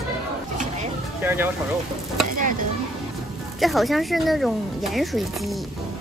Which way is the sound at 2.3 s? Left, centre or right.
Right.